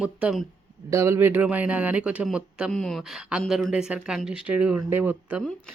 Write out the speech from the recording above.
మొత్తం double bedroom అయినా కానీ కొంచెం మొత్తం అందరు ఉండేసరికి కంజెస్టెడ్ ఉండే మొత్తం.